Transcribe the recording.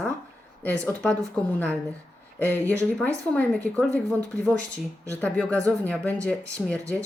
Z odpadów komunalnych. Jeżeli Państwo mają jakiekolwiek wątpliwości, że ta biogazownia będzie śmierdzieć,